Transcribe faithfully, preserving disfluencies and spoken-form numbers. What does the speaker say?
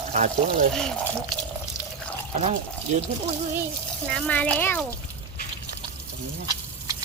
ขาจั่วเลย เอานั่งยืนขึ้น อุ้ยน้ำมาแล้ว ตรงนี้นะ